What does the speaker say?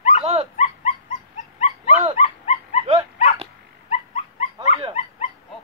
Laat. Laat. Hey. Hadi.